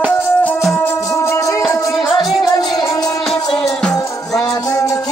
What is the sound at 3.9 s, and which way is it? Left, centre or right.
Music, left.